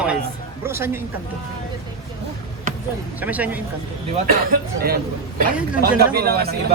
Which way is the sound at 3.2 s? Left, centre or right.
Centre.